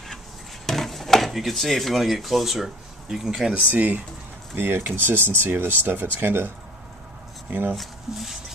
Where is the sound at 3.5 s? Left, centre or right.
Right.